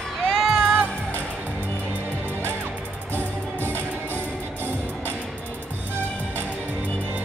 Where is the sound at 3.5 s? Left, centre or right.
Right.